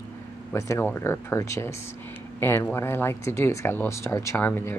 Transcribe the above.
with an order purchase. And what I like to do, it's got a little star charm in there.